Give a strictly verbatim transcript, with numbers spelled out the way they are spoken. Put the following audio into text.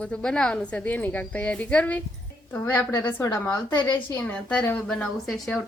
બધું બનાવવાનું છે, તો એની કાંઈક તૈયારી કરવી. તો હવે આપણે રસોડામાં આવતા રહીશી અને અત્યારે હવે બનાવવું છે સેવ.